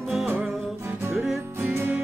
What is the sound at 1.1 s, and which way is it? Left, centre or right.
Music, centre.